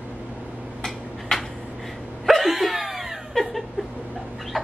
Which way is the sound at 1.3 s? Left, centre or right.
Centre.